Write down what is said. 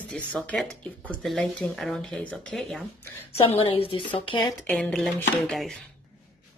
This socket because the lighting around here is okay. Yeah, so I'm gonna use this socket and let me show you guys.